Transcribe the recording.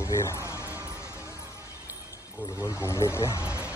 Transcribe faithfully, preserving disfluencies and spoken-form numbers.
गोल गोल घूम लेते हैं।